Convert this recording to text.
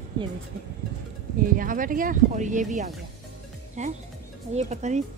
ये देखिए, ये यहाँ बैठ गया और ये भी आ गया है। ये पता नहीं।